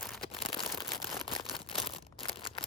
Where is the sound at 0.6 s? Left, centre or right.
Centre.